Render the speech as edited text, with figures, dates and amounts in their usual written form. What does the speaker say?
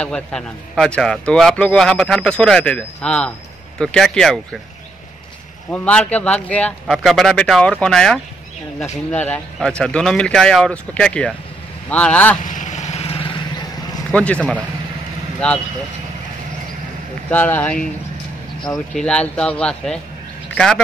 थाना में। अच्छा, तो आप लोग वहाँ बथान पर सो रहे थे? हाँ। तो क्या किया वो फिर? वो मार के भाग गया। आपका बड़ा बेटा और कौन आया? लखिंदर है। अच्छा, दोनों मिलके आया और उसको क्या किया? मारा। कौन चीज़ से मारा? गाँव से उतारा है तो चिल्लाल तो बात है। कहाँ पे?